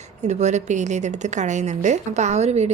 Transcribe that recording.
ഇതുപോലെ പീൽ ചെയ്തെടുത്ത് കളയുന്നുണ്ട്. അപ്പോൾ ആ ഒരു വീഡിയോ.